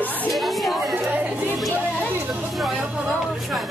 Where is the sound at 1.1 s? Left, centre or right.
Right.